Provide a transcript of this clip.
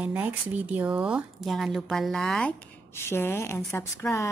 Next video. Jangan lupa like, share and subscribe.